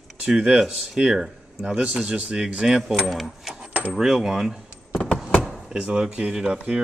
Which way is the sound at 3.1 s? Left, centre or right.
Centre.